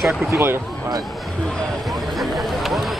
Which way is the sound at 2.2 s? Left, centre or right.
Centre.